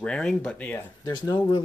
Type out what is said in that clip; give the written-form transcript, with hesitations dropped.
Raring, but yeah, there's no really